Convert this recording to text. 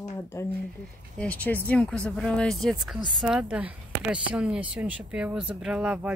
Они идут. Я сейчас Димку забрала из детского сада. Просил меня сегодня, чтобы я его забрала в